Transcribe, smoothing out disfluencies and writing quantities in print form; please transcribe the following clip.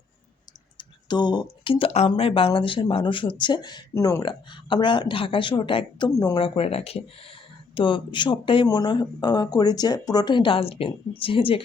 তো কিন্তু আমরাই বাংলাদেশের মানুষ হচ্ছে নোংরা। আমরা ঢাকা শহরটা একদম নোংরা করে রাখি। তো সবটাই মনে করি যে পুরোটাই ডাস্টবিন, যে।